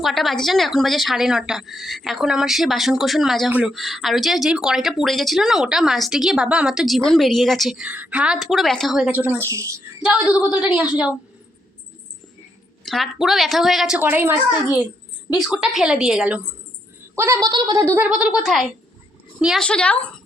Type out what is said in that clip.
কটা বাজে জানো? এখন বাজে 9:30। এখন আমার সেই বাসন কোসন মাজা হলো। আর ওই যে যেই কড়াইটা পুড়ে গেছিলো না, ওটা মাজতে গিয়ে বাবা আমার তো জীবন বেরিয়ে গেছে, হাত পুরো ব্যথা হয়ে গেছে ওটা মাজতে গিয়ে। যাও ওই দুধ বোতলটা নিয়ে আসো, যাও। হাত পুরো ব্যথা হয়ে গেছে কড়াই মাজতে গিয়ে। বিস্কুটটা ফেলে দিয়ে গেল। কোথায় বোতল, কোথায় দুধের বোতল কোথায়? নিয়ে আসো যাও।